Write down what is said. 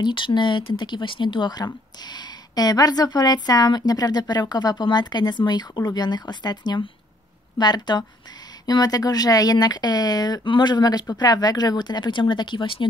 Liczny ten taki właśnie duochrom. Bardzo polecam, naprawdę perełkowa pomadka, jedna z moich ulubionych ostatnio. Warto. Mimo tego, że jednak może wymagać poprawek, żeby był ten efekt ciągle taki właśnie